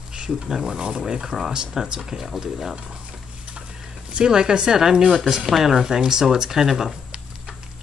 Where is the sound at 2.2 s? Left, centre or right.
Centre.